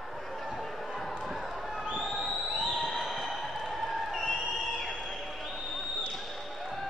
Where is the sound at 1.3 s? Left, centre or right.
Centre.